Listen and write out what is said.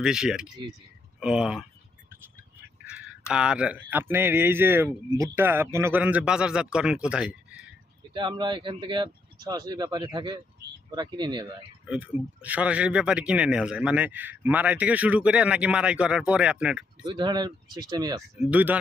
বেশি আর কি। জি জি। ও, আর আপনি এই যে ভুট্টা মনে করেন যে বাজারজাত করেন কোথায়? এটা আমরা এখান থেকে সরাসরি ব্যাপারে থাকে, ওরা কিনে নিয়ে যায়। সরাসরি ব্যাপারে কিনে নেওয়া যায়, মানে মারাই থেকে শুরু করে নাকি মারাই করার পরে আপনার? দুই ধরনের সিস্টেমই আছে। দুই ধরনের।